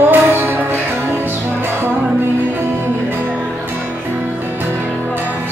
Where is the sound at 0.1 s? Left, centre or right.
Right.